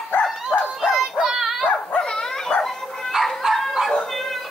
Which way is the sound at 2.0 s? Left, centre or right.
Centre.